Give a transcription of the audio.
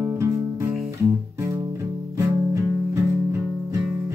(no speech)